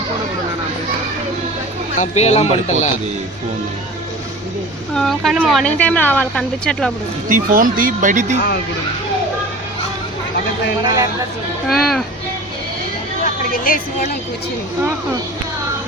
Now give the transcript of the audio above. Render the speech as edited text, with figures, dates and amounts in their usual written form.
நான் பேரெல்லாம் பண்ணிட்டல. ఫోన్. కానీ మార్నింగ్ టైం రావాలి, కనిపించట్లే అప్పుడు. తీ ఫోన్ తీ, బయటికి తీ. అక్కడికి వెళ్ళేసి కూర్చుని. ఆహా.